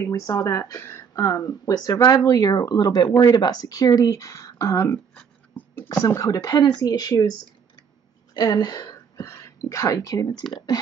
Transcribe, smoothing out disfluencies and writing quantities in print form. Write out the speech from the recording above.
We saw that with survival, you're a little bit worried about security, some codependency issues, and God, you can't even see that.